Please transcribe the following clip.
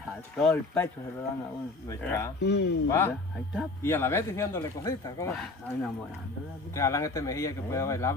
Todo el pecho se lo dan a uno. Ahí está. Va. Ahí está. Y a la vez diciéndole cositas, ¿cómo? Ah, enamorándola. Que Alan este Mejía que pueda bailar.